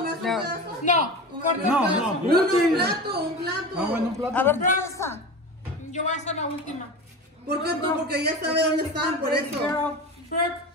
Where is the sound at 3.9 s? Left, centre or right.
Centre.